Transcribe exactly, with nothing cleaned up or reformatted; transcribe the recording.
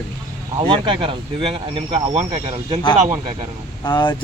आव्हान काय कराल दिव्यांग, नेमकं आव्हान काय कराल जनतेला, आव्हान काय कराल? अ,